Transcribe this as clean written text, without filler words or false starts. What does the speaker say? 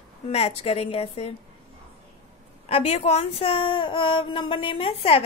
Match करेंगे ऐसे। अब ये कौन सा नंबर नेम है? 7।